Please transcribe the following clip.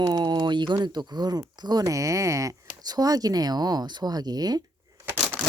이거는 또 그거네. 소화기네요. 소화기.